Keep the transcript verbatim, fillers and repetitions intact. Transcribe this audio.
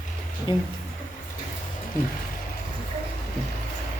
Yun. Hmm.